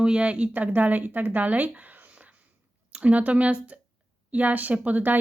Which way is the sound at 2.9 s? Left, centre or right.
Right.